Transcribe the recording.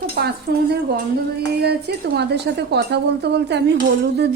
তো পাঁচফোড়নের গন্ধ বেরিয়ে গেছে। তোমাদের সাথে কথা বলতে বলতে আমি হলুদও।